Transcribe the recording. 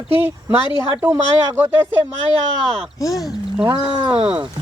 મારી હાટુ માયા ગોતે છે, માયા. હા.